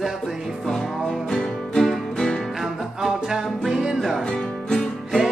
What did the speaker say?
That they fall. And the all-time winner.